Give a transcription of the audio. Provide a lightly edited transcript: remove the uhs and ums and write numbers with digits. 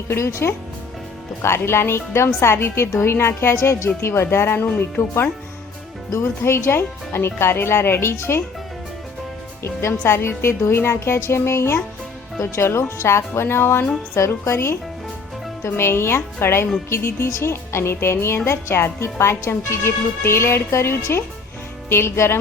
નીકળ્યું છે. તો કારેલાને એકદમ સારી રીતે ધોઈ નાખ્યા છે, જેથી વધારાનું મીઠું પણ દૂર થઈ જાય અને કારેલા રેડી છે. એકદમ સારી રીતે ધોઈ નાખ્યા છે મેં અહીંયા. તો ચલો, શાક બનાવવાનું શરૂ કરીએ. તો મેં અહીંયા કઢાઈ મૂકી દીધી છે અને તેની અંદર 4થી 5 ચમચી જેટલું તેલ એડ કર્યું છે. તેલ ગરમ.